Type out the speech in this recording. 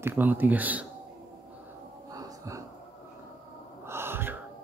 Cantik banget nih guys.